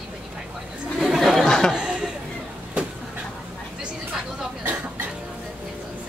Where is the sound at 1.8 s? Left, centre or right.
Right.